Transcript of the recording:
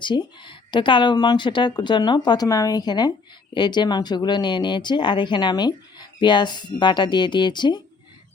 তো কালো মাংসটার জন্য প্রথমে আমি এখানে এই যে মাংসগুলো নিয়ে নিয়েছি, আর এখানে আমি পেঁয়াজ বাটা দিয়ে দিয়েছি।